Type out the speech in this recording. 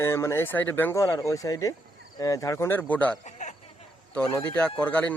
মানে এই সাইডে বেঙ্গল আর ওই সাইডে ঝাড়খণ্ডের বর্ডার। তো নদীটা করগালি।